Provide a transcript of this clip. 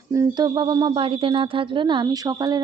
তো বাবা মা বাড়িতে না থাকলে না আমি সকালে।